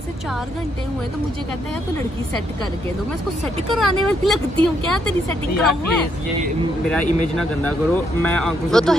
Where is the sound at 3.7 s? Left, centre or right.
Centre.